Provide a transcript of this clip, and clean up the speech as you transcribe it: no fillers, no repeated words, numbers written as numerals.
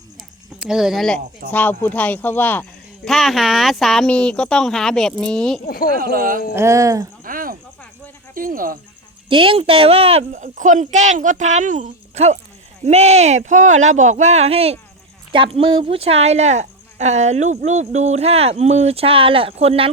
เออ นั่นแหละ ชาวภูไทยเขาว่า ถ้าหาสามีก็ต้องหาแบบนี้ อ้าวเหรอ เออ อ้าว จริงเหรอ จริง แต่ว่าคนแกล้งก็ทำ เขา แม่พ่อเราบอกว่าให้จับมือผู้ชายแหละ ลูบๆ ดู ถ้ามือชาแหละ คนนั้น